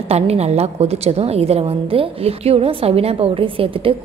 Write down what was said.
தண்ணி நல்லா கொதித்ததும் இதில் வந்து லிக்யூடும் சபினா பவுடரையும் சேர்த்துட்டு.